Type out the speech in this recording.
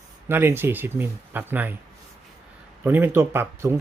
หน้าเลนส์40 มิลปรับใน ตัวนี้เป็นตัวปรับสูง